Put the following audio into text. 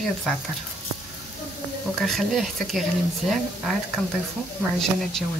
الزعتر، وكنخليه حتى كيغلي مزيان. عاد كنضيفو معجنات ديالنا.